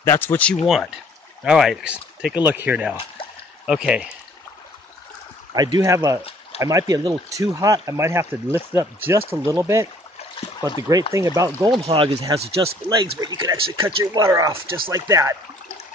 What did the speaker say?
That's what you want. All right, take a look here now. Okay. I do have a, I might be a little too hot. I might have to lift it up just a little bit. But the great thing about Goldhog is it has adjustable legs where you can actually cut your water off just like that.